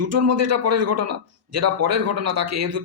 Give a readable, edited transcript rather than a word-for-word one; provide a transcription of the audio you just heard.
দুটোর মধ্যে এটা পরের ঘটনা, যেটা পরের ঘটনা তাকে এ।